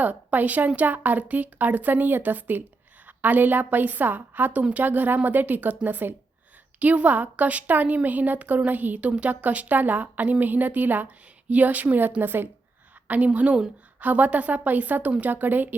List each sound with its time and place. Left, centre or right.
0.0 s speech: right
13.1 s a woman's voice: right